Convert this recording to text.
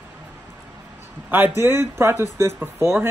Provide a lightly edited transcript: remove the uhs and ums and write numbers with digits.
I did practice this beforehand.